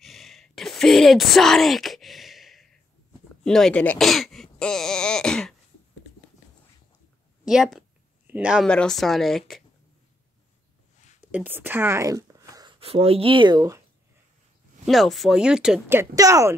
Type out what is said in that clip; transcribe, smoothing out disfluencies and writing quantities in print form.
Defeated Sonic! No, I didn't. Yep. Now, Metal Sonic. It's time for you. No, for you to get down!